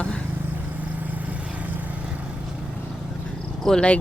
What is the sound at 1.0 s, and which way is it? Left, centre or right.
Vehicle, centre.